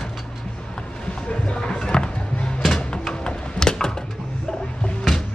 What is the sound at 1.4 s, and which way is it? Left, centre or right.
Music, left.